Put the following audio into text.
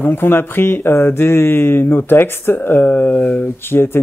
Donc on a pris nos textes qui étaient